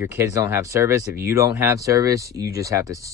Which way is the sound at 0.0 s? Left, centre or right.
Centre.